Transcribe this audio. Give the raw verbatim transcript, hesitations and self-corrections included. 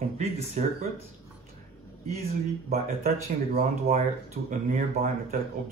Complete the circuit easily by attaching the ground wire to a nearby metallic object.